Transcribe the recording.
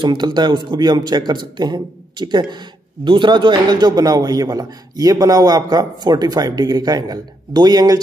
समतलता है उसको भी हम चेक कर सकते हैं, ठीक है। दूसरा जो एंगल जो बना हुआ है ये वाला, ये बना हुआ आपका 45 डिग्री का एंगल। दो ही एंगल।